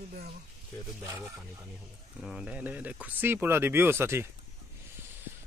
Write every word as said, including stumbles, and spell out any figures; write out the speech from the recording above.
এইটো বেয়া হ'ব, পানী পানী হ'ব। অঁ, দে দে দে, খুচি পৰা দিবি অ' ষাঠি।